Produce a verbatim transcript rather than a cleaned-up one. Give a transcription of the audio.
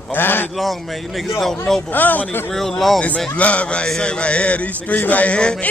My money long, man. You niggas don't know, but my money real long, man. This blood right here, right here. These three right here.